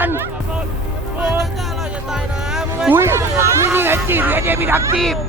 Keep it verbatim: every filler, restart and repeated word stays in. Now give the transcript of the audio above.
อุ้ยนี่นี่ไงจีบไงเดพิทักษ์จีบ